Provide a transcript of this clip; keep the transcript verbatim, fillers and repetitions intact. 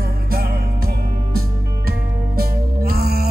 달도.